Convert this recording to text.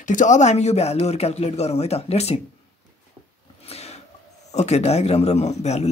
ठिक छ, अब हामी यो भ्यालुहरू क्यालकुलेट गरौँ है त। Let's see. Okay, diagram र म भ्यालु।